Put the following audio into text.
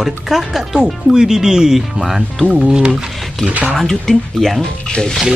Kakak tuh. Widih, mantul. Kita lanjutin yang kecil.